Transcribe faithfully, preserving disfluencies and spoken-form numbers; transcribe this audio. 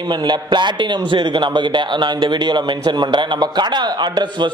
டைமண்ட்ல பிளாட்டினம்ஸ் இருக்கு நம்ம கிட்ட. நான் இந்த வீடியோல மென்ஷன் பண்றேன். நம்ம கடை அட்ரஸ்.